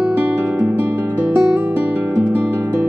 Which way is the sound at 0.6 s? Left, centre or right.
Right.